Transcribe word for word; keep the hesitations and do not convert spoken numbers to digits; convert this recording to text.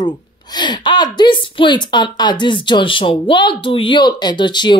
At this point and at this junction, what do Yul Edochie?